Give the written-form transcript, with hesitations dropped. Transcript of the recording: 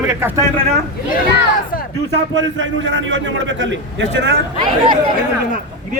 ನಮಗೆ ಕಷ್ಟ ಏನ್ರ? ದಿವಸ ಪೊಲೀಸರು 500 ಜನ ನಿಯೋಜನೆ ಮಾಡ್ಬೇಕಲ್ಲಿ. ಎಷ್ಟು ಜನ? 500 ಜನ. ಇದೇ.